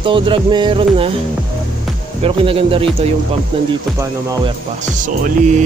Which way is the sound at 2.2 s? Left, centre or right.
Centre.